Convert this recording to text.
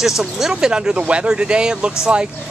Just a little bit under the weather today, it looks like.